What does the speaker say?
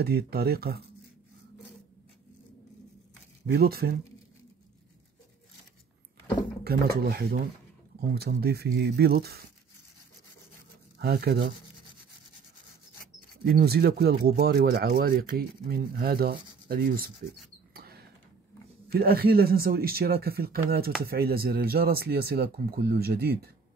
الطريقة بلطف كما تلاحظون، قوم بتنظيفه بلطف هكذا لنزيل كل الغبار والعوالق من هذا ال USB. في الأخير لا تنسوا الاشتراك في القناة وتفعيل زر الجرس ليصلكم كل الجديد.